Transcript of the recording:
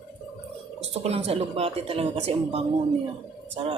Gusto ko lang sa alugbati talaga kasi ang bango niya. Sarap.